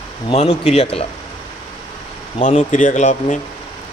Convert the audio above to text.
मानव क्रियाकलाप। मानव क्रियाकलाप में।